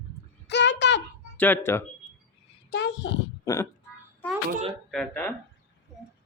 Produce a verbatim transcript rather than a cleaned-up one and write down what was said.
ચાચા. શું છે? ટાટા.